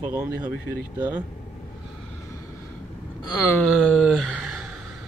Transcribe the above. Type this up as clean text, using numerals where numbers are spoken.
Kofferraum, die habe ich für dich da.